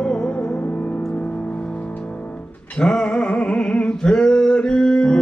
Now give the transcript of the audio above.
Tan feliz.